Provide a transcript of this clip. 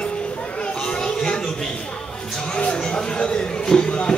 আর হে নবী, যাহারা এই কিতাবের প্রতি ঈমান।